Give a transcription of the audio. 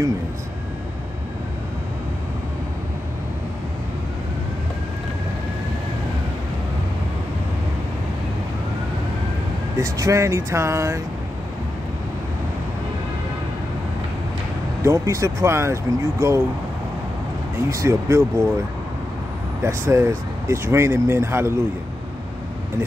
Humans. It's tranny time. Don't be surprised when you go and you see a billboard that says, "It's raining men, hallelujah." And it